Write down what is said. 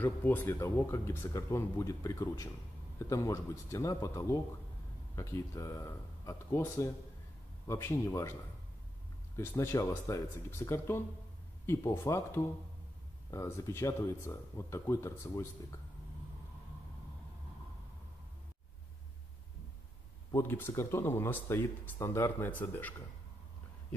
Уже после того, как гипсокартон будет прикручен. Это может быть стена, потолок, какие-то откосы, вообще не важно. То есть сначала ставится гипсокартон и по факту запечатывается вот такой торцевой стык. Под гипсокартоном у нас стоит стандартная CD-шка.